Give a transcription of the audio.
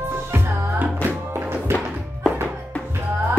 Shuffle, stomp. Other foot. Shuffle.